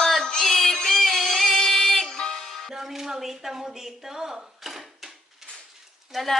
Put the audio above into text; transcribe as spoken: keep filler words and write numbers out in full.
Pag-ibig! Daming malita mo dito. Lala.